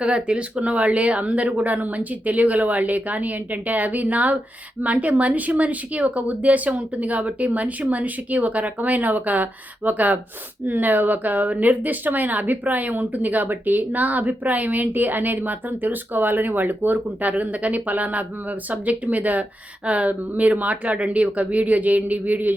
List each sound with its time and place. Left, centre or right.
0.0 s a woman's voice: right